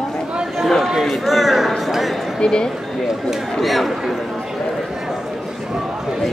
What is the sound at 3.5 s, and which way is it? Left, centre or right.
Speech, centre.